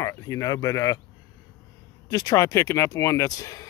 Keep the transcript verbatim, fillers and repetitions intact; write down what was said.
You know, but uh, just try picking up one that's